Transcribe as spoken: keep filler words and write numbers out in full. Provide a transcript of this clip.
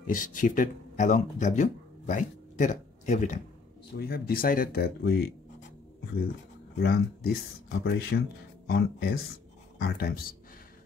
Is shifted along W by theta every time. So we have decided that we will run this operation on S r times.